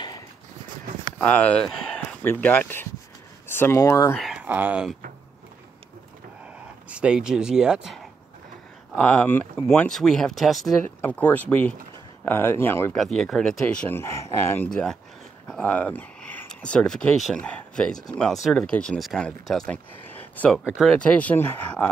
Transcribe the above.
We've got some more stages yet. Once we have tested it, of course, we've got the accreditation and certification phases. Well, certification is kind of the testing. So accreditation,